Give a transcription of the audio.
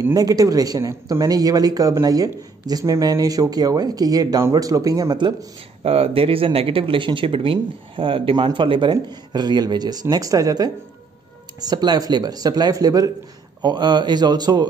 Negative relation है। तो मैंने ये वाली कर्व बनाई है जिसमें मैंने शो किया हुआ है कि ये डाउनवर्ड स्लोपिंग है, मतलब there is a negative relationship between demand for labour and real wages. Next आ जाता है supply of labour. Supply of labour is also